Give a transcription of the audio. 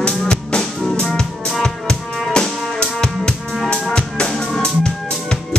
(no speech)